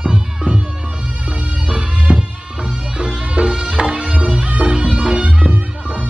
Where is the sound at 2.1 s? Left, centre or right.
Right.